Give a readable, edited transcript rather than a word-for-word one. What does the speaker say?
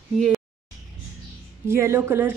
ये yellow colour.